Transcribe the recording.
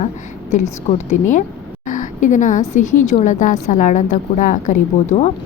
ತಿಳಿಸ್ಕೊಡ್ತೀನಿ. ಇದನ್ನು ಸಿಹಿ ಜೋಳದ ಸಲಾಡ್ ಅಂತ ಕೂಡ ಕರಿಬೋದು.